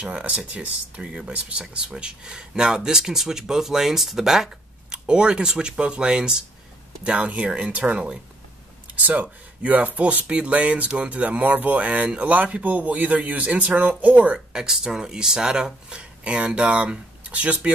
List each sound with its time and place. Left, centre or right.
0.0 s speech: centre
8.9 s speech: right
14.5 s speech: centre